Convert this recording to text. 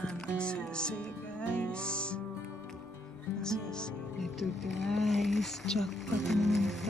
Ang saya-saya, guys. Ang saya-saya. Ito, guys, jackpot na naman.